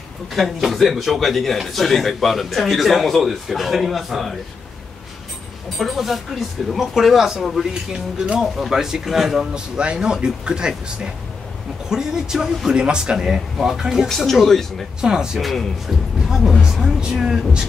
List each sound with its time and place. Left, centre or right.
0.3 s a man's voice: centre
5.8 s a man's voice: centre
9.5 s speech: centre
14.0 s speech: centre
15.0 s speech: centre